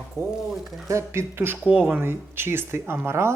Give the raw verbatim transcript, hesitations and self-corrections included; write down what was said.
Смаколики. Це підтушкований чистий амарант.